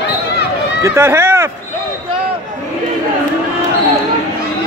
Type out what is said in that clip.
Get that half!